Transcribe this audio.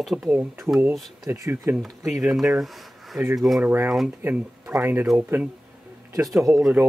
Multiple tools that you can leave in there as you're going around and prying it open, just to hold it open.